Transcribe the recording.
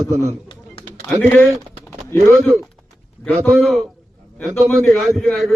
అందుకే ఈరోజు గతంలో ఎంతో మంది రాజకీయ నాయకులు.